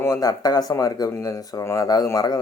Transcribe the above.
வந்து அட்டகாசமாக இருக்குது அப்படின்னு சொல்லணும். அதாவது மரகதம்.